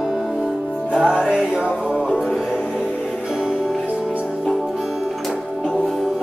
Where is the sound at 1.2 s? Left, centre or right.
Centre.